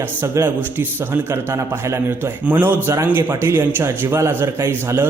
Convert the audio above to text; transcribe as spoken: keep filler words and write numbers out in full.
या सगळ्या गोष्टी सहन करताना पाहायला मिळतोय. मनोज जरांगे पाटील यांच्या जीवाला जर काही झालं.